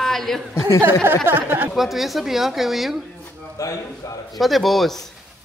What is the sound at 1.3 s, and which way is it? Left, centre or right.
Speech, right.